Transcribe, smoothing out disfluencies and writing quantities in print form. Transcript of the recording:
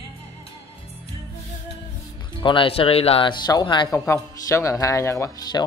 Con này series là 6200, 6200 nha các bác.